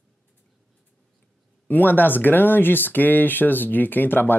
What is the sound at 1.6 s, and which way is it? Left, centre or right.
Speech, left.